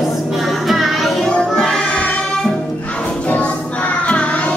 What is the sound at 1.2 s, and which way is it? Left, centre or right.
Music, centre.